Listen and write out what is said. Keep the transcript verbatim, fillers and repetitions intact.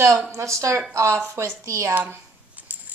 So let's start off with the um,